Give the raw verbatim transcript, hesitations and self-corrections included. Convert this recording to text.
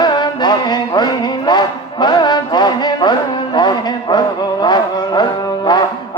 দেখিলে বাজে।